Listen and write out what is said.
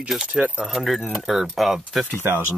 We just hit 100 or 50,000.